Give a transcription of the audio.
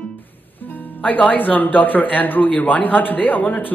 Hi guys, I'm Dr. Andrew Iraniha. Today I wanted to